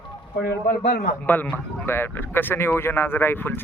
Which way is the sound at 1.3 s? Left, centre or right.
Left.